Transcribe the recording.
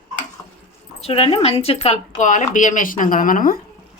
చూడండి, మంచిగా కలుపుకోవాలి. బియ్యం వేసినాం కదా మనము.